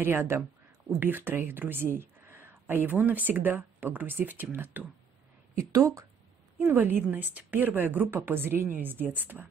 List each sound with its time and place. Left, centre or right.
0.0 s speech: right
5.6 s a woman's voice: right
6.6 s speech: right